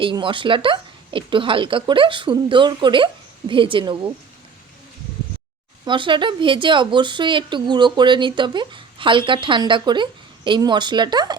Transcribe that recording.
এই মশলাটা একটু হালকা করে সুন্দর করে ভেজে নেব। মশলাটা ভেজে অবশ্যই একটু গুঁড়ো করে নিতে হবে, হালকা ঠান্ডা করে এই মশলাটা।